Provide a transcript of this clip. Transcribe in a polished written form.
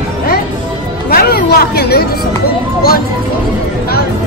Right? When we walk in, there's just a whole bunch of people.